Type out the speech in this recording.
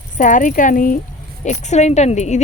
శారీ కానీ ఎక్సలెంట్ అండి. ఇది.